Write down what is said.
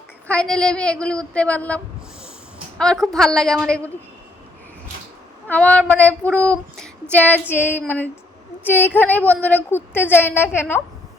Finally আমি এগুলি উঠতে পারলাম। আমার খুব ভাল লাগে আমার এগুলি। আমার মানে পুরো যা যে মানে যেখানে বন্ধুরা ঘুরতে যায় না কেন।